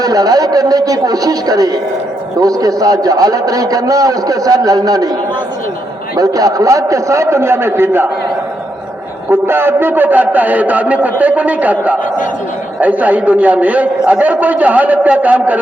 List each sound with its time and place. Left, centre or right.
0.0 s a man's voice: right
6.1 s a man's voice: right
9.3 s a man's voice: right